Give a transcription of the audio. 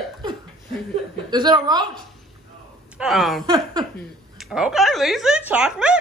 Is it a roach? Oh. Okay, Lisa, chocolate.